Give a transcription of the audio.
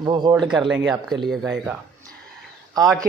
वो होल्ड कर लेंगे आपके लिए गाय का। आके।